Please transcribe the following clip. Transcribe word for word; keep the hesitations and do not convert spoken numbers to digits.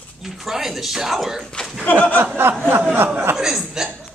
You cry in the shower? What is that?